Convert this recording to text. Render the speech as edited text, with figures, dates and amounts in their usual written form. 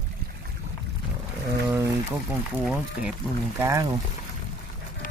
Ơi, có con cua nó kẹp luôn con cá luôn.